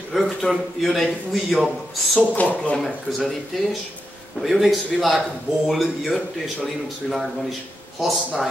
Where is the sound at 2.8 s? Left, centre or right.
Centre.